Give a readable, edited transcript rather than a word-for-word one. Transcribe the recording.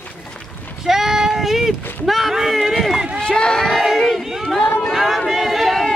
Şehîd namirin, şehîd namirin.